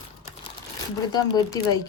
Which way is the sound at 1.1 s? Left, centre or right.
Centre.